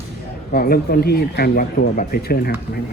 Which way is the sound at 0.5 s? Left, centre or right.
Left.